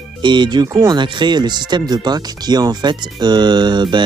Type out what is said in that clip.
Et du coup, on a créé le système de pack qui est en fait